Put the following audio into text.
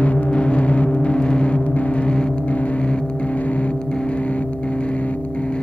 (no speech)